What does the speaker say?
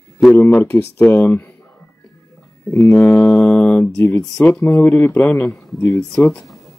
Первый маркер ставим на 900, мы говорили, правильно? 900.